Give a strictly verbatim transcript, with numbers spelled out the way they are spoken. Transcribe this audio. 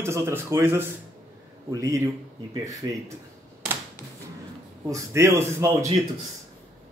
Muitas outras coisas, o Lírio Imperfeito. Os Deuses Malditos.